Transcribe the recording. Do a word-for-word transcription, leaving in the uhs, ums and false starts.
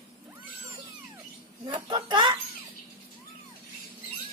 Kenapa, Kak?